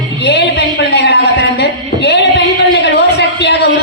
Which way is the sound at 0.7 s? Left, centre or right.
Left.